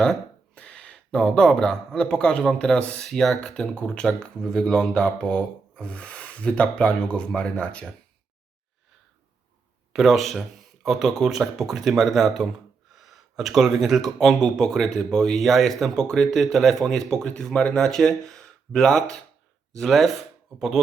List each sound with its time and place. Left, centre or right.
0.0 s speech: centre
3.0 s speech: centre
9.9 s speech: centre